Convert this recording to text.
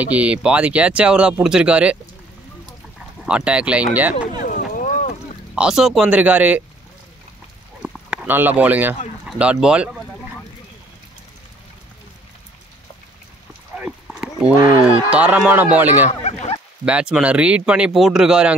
இன்னைக்கு பாதி கேட்சே அவர் தான் பிடிச்சிருக்காரு. அட்டாக்ல இங்கே அசோக் வந்திருக்காரு. நல்ல பாலுங்க, டாட் பால். ஓ, தரமான பாலுங்க. பேட்ஸ்மேனை ரீட் பண்ணி போட்டிருக்காரு.